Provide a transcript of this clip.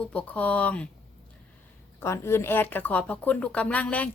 ผู้ปกครอง ก่อนอื่นแอดก็ขอบพระคุณทุกกำลังแรง